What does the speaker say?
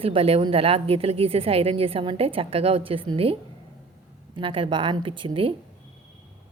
భలే ఉంది. అలా గీతలు గీసేసి ఐరన్ చేసామంటే చక్కగా వచ్చేసింది. నాకు అది బాగా అనిపించింది.